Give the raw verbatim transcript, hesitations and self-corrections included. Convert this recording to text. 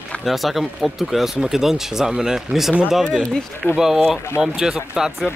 Јас сакам од тука, јас сум македонче, за мене. Нисам одавде. Убаво, момче со тацер.